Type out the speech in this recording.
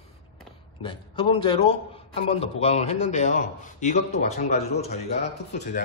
네, 흡음재로 한 번 더 보강을 했는데요. 이것도 마찬가지로 저희가 특수 제작.